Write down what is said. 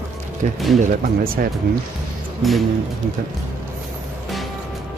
Ok, anh để lại bằng lái xe được không? Mình hướng dẫn.